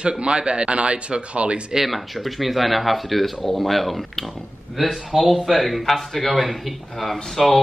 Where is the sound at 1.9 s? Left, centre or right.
Centre.